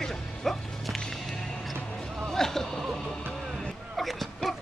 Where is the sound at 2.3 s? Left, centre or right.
Centre.